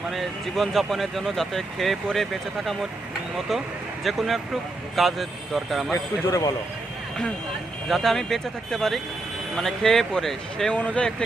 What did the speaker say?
মানে জীবনযাপনের জন্য যাতে খেয়ে পরে বেঁচে থাকা মতো যে কোনো একটু কাজের দরকার আমার। একটু জোরে বলো। যাতে আমি বেঁচে থাকতে পারি, মানে খেয়ে পরে সেই অনুযায়ী একটি।